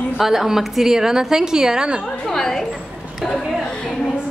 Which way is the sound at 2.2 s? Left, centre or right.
Centre.